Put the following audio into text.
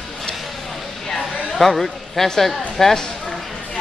Come on, Root. Pass that. Pass.